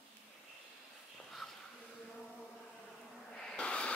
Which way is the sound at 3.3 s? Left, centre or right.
Centre.